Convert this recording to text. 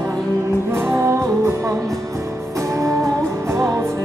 有幸苦可。